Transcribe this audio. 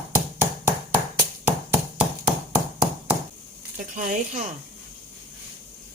ตะไคร้ค่ะ